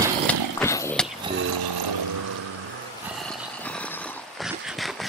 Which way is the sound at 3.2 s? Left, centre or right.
Centre.